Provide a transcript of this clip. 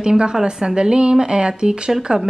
מתאים ככה לסנדלים, התיק של.